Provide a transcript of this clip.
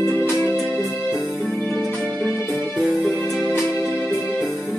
(no speech)